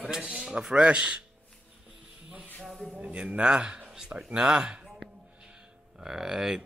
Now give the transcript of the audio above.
Fresh. Fresh. Yan na. Start na. Alright.